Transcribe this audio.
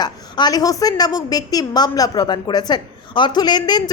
আলী হোসেন নামক ব্যক্তি মামলা প্রদান করেছেন। অর্থ লেনদেন।